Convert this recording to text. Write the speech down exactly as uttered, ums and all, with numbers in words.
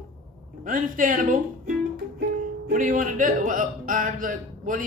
Understandable. What do you want to do? Well, I was like, what do